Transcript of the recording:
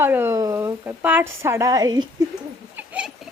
পাট ছাড়াই।